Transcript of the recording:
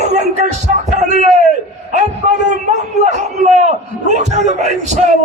জনগণকে সাথে নিয়ে আপনাদের মামলা হামলা রুখে দেবে ইনশাআল্লাহ।